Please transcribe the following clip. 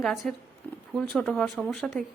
গাছের ফুল ছোট হওয়ার সমস্যা থেকে।